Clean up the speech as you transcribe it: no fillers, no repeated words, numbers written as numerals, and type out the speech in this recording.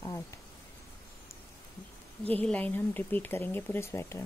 8। यही लाइन हम रिपीट करेंगे पूरे स्वेटर।